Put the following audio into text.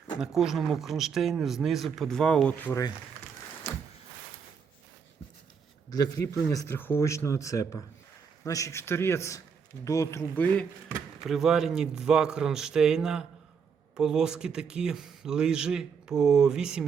На кожному кронштейну знизу по два отвори для кріплення страховочного цепа. Значить, в торець до труби приварені два кронштейна, полоски такі, лижі по 8.